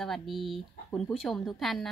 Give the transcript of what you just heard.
วัสดีคุณผู้ชมทุกท่านนะ